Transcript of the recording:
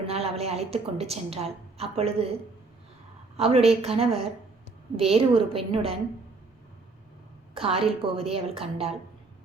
நாள் அவளை அழைத்து கொண்டு சென்றாள். அப்பொழுது அவளுடைய கணவர் வேறு ஒரு பெண்ணுடன் காரில் போவதை அவள் கண்டாள்.